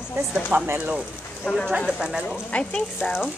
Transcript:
That's the pomelo. Have you tried the pomelo? I think so.